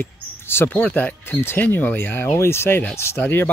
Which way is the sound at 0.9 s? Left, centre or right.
Left.